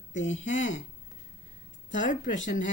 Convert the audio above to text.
हैं। थर्ड प्रश्न है।